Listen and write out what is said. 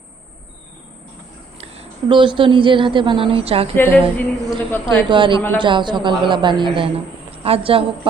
রোজ তো নিজের হাতে বানানোই চা খেতে হয়, কেউ তো আর একটু চা সকালবেলা বানিয়ে দেয় না। আর যা হোক।